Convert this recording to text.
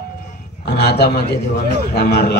आणि आता माझ्या देवानं खडा मारला.